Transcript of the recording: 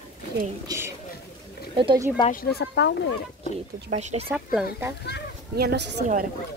Gente, eu tô debaixo dessa palmeira aqui, tô debaixo dessa planta. Minha Nossa Senhora.